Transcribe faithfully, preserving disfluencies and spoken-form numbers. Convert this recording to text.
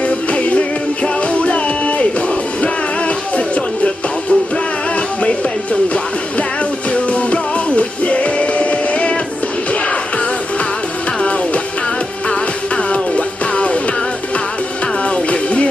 มให้ลืมเขาเลย รักซะจนเธอตอบว่ารักไม่เป็นจังหวะแล้วจะร้องว่า yes อ้าวอ้าวอ้าวอ้าวอ้าวอ้าวอ้าวอ้าวอ้าวอย่างเงี้ย。